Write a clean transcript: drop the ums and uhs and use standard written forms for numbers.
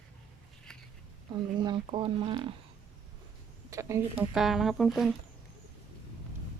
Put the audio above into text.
เอาลุงมังกรมา จัดให้อยู่ตรงกลางนะครับเพื่อนๆ